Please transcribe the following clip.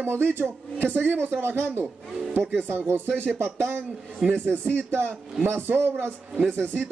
Hemos dicho que seguimos trabajando porque San José Xepatán necesita más obras, necesita.